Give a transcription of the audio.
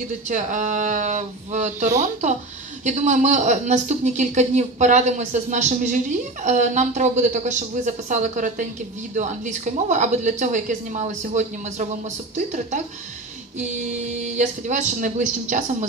Їдуть в Торонто. Я думаю, ми наступні кілька днів порадимося з нашим журі. Нам треба буде також, щоб ви записали коротеньке відео англійською мовою, або для цього, яке знімали сьогодні, ми зробимо субтитри, так? І я сподіваюся, що найближчим часом ми